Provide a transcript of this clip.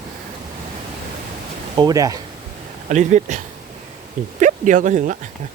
Over there a little bit. อีกแป๊บเดียวก็ถึงละ